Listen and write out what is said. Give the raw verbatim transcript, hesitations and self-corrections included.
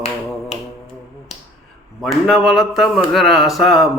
மண்ணை வளர்த்த மகராசா.